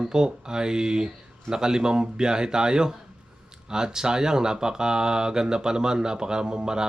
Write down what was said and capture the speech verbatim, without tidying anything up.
Po ay nakalimang biyahe tayo. At sayang, napakaganda pa naman, napaka marami.